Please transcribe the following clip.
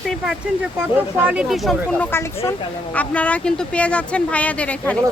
বুঝতেই পারছেন যে কত কোয়ালিটি সম্পূর্ণ কালেকশন আপনারা কিন্তু পেয়ে যাচ্ছেন ভাইয়াদের এখানে।